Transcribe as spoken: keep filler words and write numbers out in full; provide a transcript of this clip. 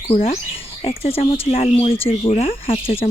গুঁড়া, এক চা চামচ লাল মরিচের গুঁড়া, হাফ চা চামচ।